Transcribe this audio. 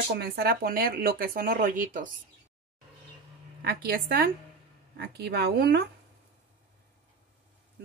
Comenzar a poner lo que son los rollitos. Aquí están. Aquí va uno.